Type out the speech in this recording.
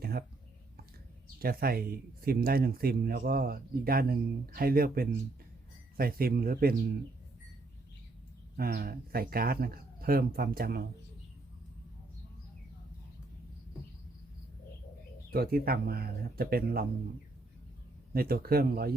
นะครับ จะใส่ซิมได้หนึ่งซิม แล้วก็อีกด้านหนึ่งให้เลือกเป็นใส่ซิมหรือเป็นใส่การ์ดนะครับ เพิ่มความจำเอา ตัวที่สั่งมานะครับ จะเป็น ROM ในตัวเครื่อง